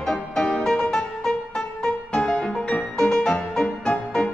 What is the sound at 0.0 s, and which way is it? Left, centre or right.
Music, centre.